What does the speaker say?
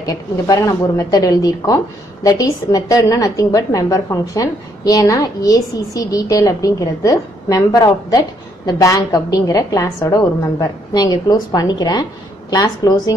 இங்கே பாருங்க, நம்ம ஒரு மெத்தட் எழுதியிருக்கோம். That is மெத்தட்னா nothing but member function. ஏன்னா ஏசிசி டீடைல் அப்படிங்கிறது member of that the bank அப்படிங்கிற கிளாஸோட ஒரு மெம்பர். நான் இங்கே க்ளோஸ் பண்ணிக்கிறேன். Class closing.